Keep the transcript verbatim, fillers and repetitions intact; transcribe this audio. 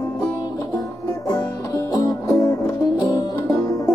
(no speech)